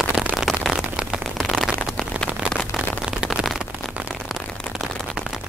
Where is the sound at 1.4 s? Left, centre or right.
Centre.